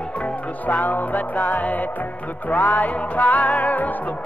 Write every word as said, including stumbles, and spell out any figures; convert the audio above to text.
The sound at night, the crying tires, the